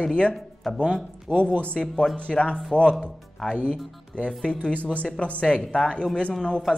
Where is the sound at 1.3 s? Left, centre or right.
Right.